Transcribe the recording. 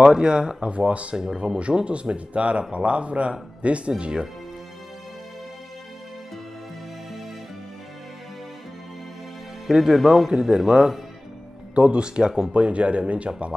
Glória a vós, Senhor. Vamos juntos meditar a palavra deste dia. Querido irmão, querida irmã, todos que acompanham diariamente a palavra,